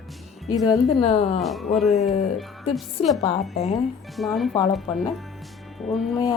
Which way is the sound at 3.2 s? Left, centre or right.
Left.